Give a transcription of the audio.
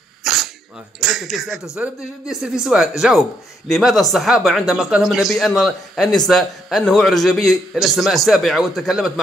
كيف سألت السؤال؟ بدي يصير في سؤال، جاوب. لماذا الصحابة عندما قال لهم النبي أنه عرج بي إلى السماء السابعة وتكلمت مع